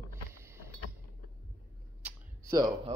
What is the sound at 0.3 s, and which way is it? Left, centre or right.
Vehicle, centre.